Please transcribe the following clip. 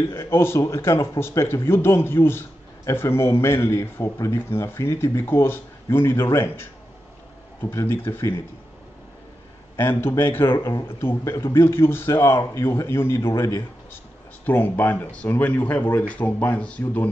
Also a kind of perspective, you don't use FMO mainly for predicting affinity because you need a range to predict affinity. And to make to build QSAR, you need already strong binders. And when you have already strong binders, you don't